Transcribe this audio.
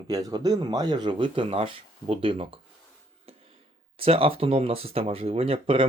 5 годин має живити наш будинок. Це автономна система живлення.